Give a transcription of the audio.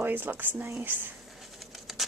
Always looks nice.